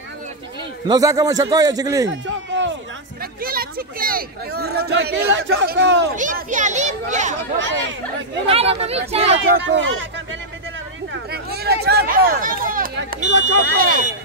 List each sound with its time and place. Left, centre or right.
0.8 s a man's voice: centre
2.0 s a sound: right
3.4 s speech: right
6.1 s speech: right
7.5 s speech: right
8.5 s speech: right
9.4 s speech: right
11.3 s a sound: right
13.3 s speech: right
13.7 s speech: right